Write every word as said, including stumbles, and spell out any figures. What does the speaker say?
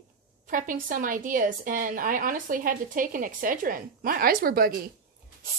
Prepping some ideas, and I honestly had to take an Excedrin. My eyes were buggy.